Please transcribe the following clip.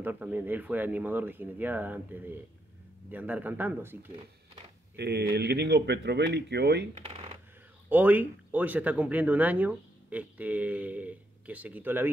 También, él fue animador de jineteada antes de andar cantando, así que... El gringo Petrovelli, que hoy... Hoy se está cumpliendo un año que se quitó la vida.